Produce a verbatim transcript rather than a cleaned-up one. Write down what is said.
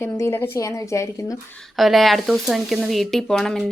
എന്തെങ്കിലുമൊക്കെ ചെയ്യാമെന്ന് വിചാരിക്കുന്നു. അതുപോലെ അടുത്ത ദിവസം എനിക്കൊന്ന് വീട്ടിൽ പോകണം.